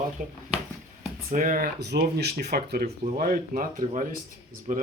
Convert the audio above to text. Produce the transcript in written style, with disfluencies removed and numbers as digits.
Це зовнішні фактори впливають на тривалість збереження.